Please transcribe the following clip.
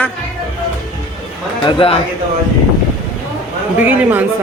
आता कुठे गेली माणसं?